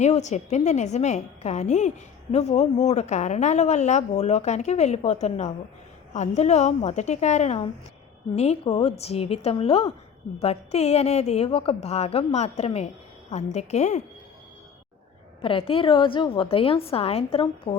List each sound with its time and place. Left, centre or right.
0.0 s a woman's voice: left
15.4 s a woman's voice: left